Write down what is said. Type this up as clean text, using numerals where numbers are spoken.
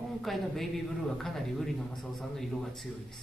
今回のベイビーブルーはかなり売野雅勇さんの色が強いです。